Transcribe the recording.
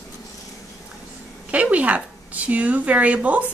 Okay, we have two variables.